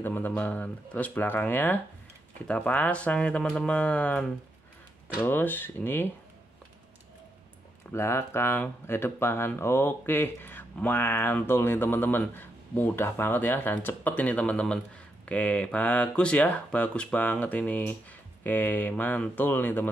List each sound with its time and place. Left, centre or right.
0.0 s speech: left
2.4 s speech: centre
5.2 s speech: left
7.9 s speech: left